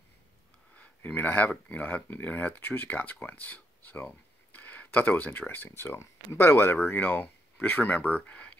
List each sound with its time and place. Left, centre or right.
0.7 s speech: left
5.8 s speech: left